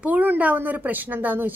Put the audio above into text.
എപ്പോഴും ഉണ്ടാവുന്ന ഒരു പ്രശ്നം എന്താണെന്ന് വെച്ചാൽ